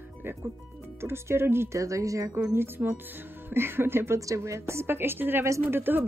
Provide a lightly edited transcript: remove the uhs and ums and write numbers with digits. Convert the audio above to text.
Jako prostě rodíte, takže jako nic moc nepotřebujete. Si pak ještě teda vezmu do toho.